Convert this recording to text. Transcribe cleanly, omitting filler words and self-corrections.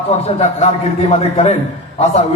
वर्षाच्या कारकिर्दीमध्ये करेल असा.